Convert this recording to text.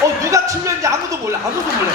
누가 틀렸는지 아무도 몰라. 아무도 몰라.